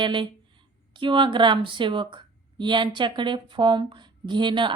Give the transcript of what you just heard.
किंवा ग्रामसेवक यांच्याकडे फॉर्म घेणं.